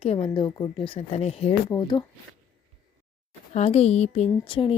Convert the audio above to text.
ಒಂದು good news ಅಂತಲೇ ಹೇಳ್ಬೋದು. ಹಾಗೆ ಈ ಪಿಂಚಣಿ.